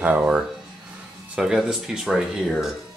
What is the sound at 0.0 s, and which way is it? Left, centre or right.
Speech, right.